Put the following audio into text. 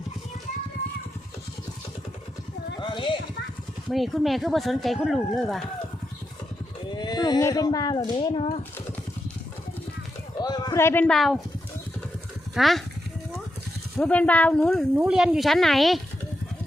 มื้อนี้คุณแม่คือบ่สนใจคุณลูกเลยวะ คุณลูกใหญ่เป็นบ่าวแล้วเด้เนาะ ผู้ใดเป็นบ่าว ฮะ หนูเป็นบ่าวหนูเรียนอยู่ชั้นไหน